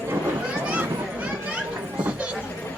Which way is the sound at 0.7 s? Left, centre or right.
Right.